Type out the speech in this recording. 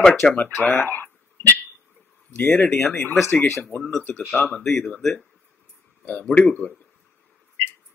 பாரபட்சமற்ற நேரடியான இன்வெஸ்டிகேஷன் ஒன்னுத்துக்கு தான் வந்து இது வந்து முடிவுக்கு வருது.